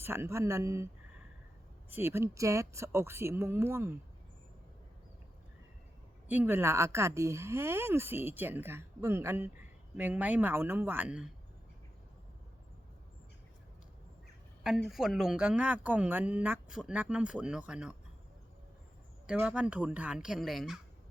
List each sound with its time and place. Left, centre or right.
0.0 s speech: centre
1.9 s speech: centre
6.2 s speech: centre
14.6 s a woman's voice: centre
19.3 s a woman's voice: centre